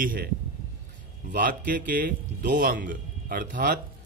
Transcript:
है। वाक्य के दो अंग अर्थात।